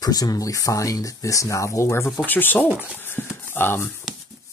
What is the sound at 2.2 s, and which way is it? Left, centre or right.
Speech, left.